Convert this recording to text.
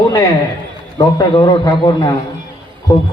સૌને ડૉક્ટર ગૌરવ ઠાકોરના ખૂબ.